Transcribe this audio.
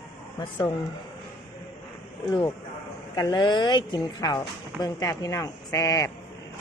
มาส่งลูกกันเลยกินข้าวเบิ่งจ้าพี่น้องแซ่บ